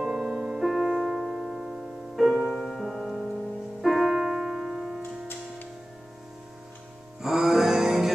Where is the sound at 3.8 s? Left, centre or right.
Centre.